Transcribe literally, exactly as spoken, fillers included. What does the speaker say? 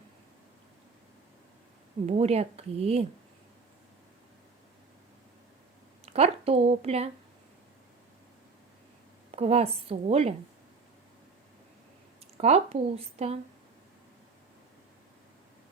Буряки, картопля, квасоля, капуста.